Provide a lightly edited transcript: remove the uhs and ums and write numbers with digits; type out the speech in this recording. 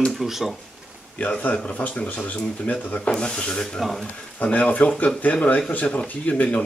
Plús á? Já, það er bara fasteignasali sem myndi meta það hvað markaðsvirði eignarinnar. Þannig ef að fólk telur að eignin sé bara 10 milljónir.